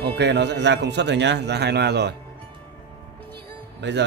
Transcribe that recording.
Ok, nó sẽ ra công suất rồi nhá, ra hai loa rồi. Bây giờ.